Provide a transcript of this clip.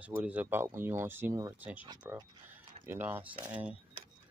That's what it's about when you on semen retention, bro. You know what I'm saying?